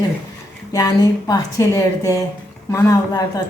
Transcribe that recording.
Yani bahçelerde, manavlarda.